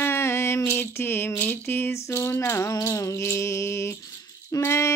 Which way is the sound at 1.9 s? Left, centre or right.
Left.